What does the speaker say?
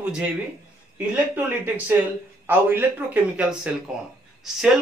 ବୁଝେଇବି ଇଲେକ୍ଟ୍ରୋଲିଟିକ୍ cell ଆଉ electrochemical cell କ'ଣ। Cell.